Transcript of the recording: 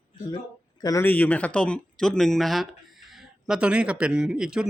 แกลเลอรี่อยู่แม่ข้าวต้มจุดหนึ่งนะฮะ แล้วตรงนี้ก็เป๋นอีกจุด